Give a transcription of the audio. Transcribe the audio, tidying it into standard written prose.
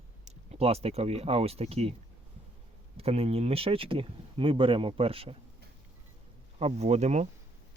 Пластикові, а ось такі тканинні мішечки. Ми беремо перше, обводимо.